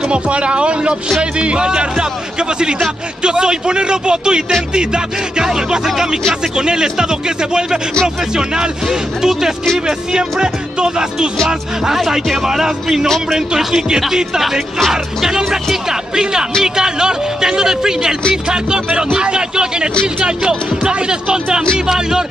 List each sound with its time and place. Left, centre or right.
0.1 s speech: right
3.3 s speech: right
8.8 s music: centre
10.4 s speech: right
11.4 s music: centre
14.9 s speech: centre
21.8 s music: centre